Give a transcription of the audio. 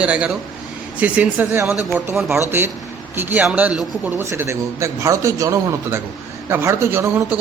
2011। সেই সেন্সাসে আমাদের বর্তমান ভারতের কী কী আমরা লক্ষ্য করবো সেটা দেখবো। দেখ, ভারতের জনঘনত্ব দেখো না, ভারতের জনঘনত্ব।